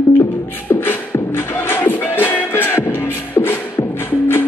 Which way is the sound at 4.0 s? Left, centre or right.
Left.